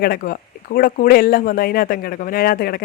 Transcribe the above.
കിടക്കുക. കൂടെ കൂടെ എല്ലാം വന്ന് അതിനകത്തങ്ങ് കിടക്കും. പിന്നെ അതിനകത്ത് കിടക്കാൻ.